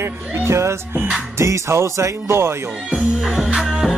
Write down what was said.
Because these hoes ain't loyal.